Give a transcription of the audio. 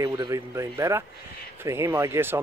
Would have even been better for him, I guess, on.